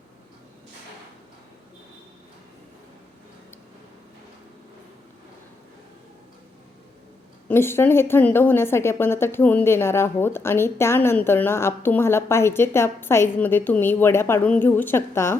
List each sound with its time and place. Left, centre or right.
7.4 s a woman's voice: centre